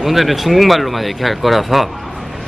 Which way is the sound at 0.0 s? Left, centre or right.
Centre.